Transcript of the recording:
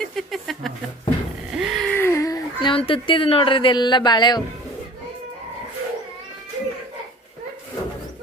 ನಾವು ತುತ್ತಿದ್ ನೋಡ್ರಿ, ಇದೆಲ್ಲ ಬಾಳೆವು.